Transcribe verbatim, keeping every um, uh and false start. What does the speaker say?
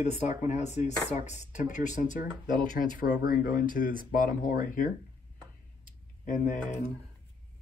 The stock one has the stock temperature sensor. That'll transfer over and go into this bottom hole right here. And then